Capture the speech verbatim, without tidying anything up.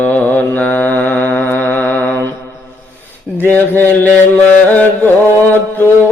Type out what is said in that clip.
না। দেখলে মাগো।